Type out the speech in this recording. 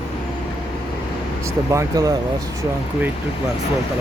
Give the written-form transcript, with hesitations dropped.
İşte bankalar var. Şu an Kuveyt Türk var sol tarafta.